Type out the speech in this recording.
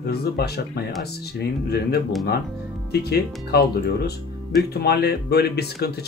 Hızlı başlatmayı aç seçeneğinin üzerinde bulunan tiki kaldırıyoruz. Büyük ihtimalle böyle bir sıkıntı.